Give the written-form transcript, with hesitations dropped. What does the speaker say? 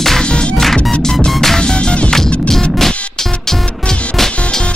(no speech)